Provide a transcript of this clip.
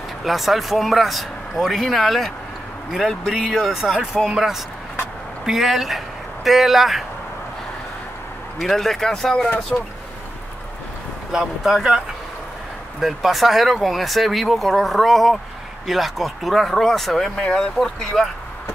Las alfombras originales, mira el brillo de esas alfombras, piel, tela, mira el descansabrazo, la butaca del pasajero con ese vivo color rojo y las costuras rojas se ven mega deportivas.